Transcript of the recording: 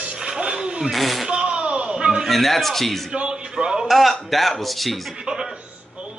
And that's cheesy. Bro. That was cheesy.